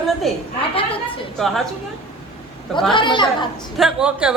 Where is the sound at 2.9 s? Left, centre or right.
Centre.